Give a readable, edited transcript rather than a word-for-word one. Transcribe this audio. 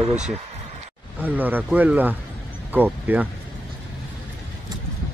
Così. Allora, quella coppia.